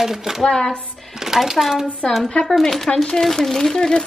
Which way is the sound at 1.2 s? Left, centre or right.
Centre.